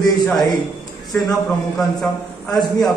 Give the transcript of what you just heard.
देश आहे सेना प्रमुखांचा. आज मी.